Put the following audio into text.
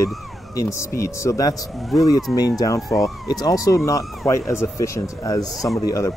In speed. So that's really its main downfall. It's also not quite as efficient as some of the other